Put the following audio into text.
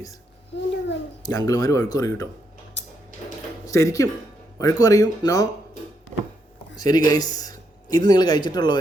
അങ്കിളുമാർ വഴക്ക് പറയും കേട്ടോ, ശരിക്കും വഴക്ക് പറയും. നോ. ശരി ഗൈസ്, ഇത് നിങ്ങൾ കഴിച്ചിട്ടുള്ളവർ.